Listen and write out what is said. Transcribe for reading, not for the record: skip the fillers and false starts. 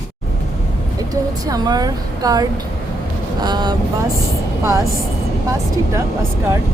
এটা হচ্ছে আমার কার্ড, বাস পাস, পাস ঠিক না, বাস কার্ড।